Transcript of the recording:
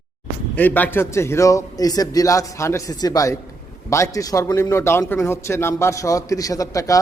এই বাইকটি হচ্ছে hero HF deluxe 100 CC bike. বাইকটির সর্বনিম্ন ডাউন পেমেন্ট হচ্ছে নাম্বার সহ 30,000 টাকা।